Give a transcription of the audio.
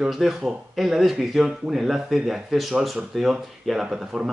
Os dejo en la descripción un enlace de acceso al sorteo y a la plataforma.